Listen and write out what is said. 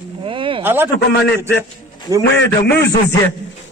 Ala tũkomanĩte, nĩmwĩte musũsye.